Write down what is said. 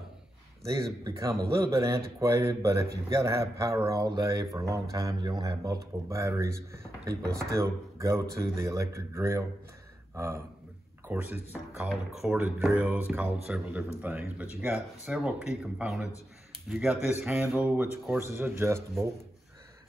These have become a little bit antiquated, but if you've got to have power all day for a long time, you don't have multiple batteries, people still go to the electric drill. Of course, it's called a corded drill, it's called several different things, but you got several key components. You got this handle, which of course is adjustable.